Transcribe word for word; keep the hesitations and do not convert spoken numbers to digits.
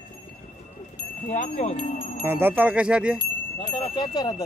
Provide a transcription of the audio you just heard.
हे आपले होते. हां, दाताला कशी आधी आहे? दाताला चार चार हजार.